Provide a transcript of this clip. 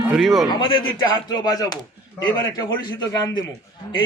আমাদের দুইটা হাত বাজাবো। এবার একটা পরিচিত গান দেবো। এই।